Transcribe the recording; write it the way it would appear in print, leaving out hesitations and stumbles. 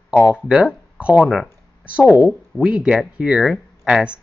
of the corner. So we get here as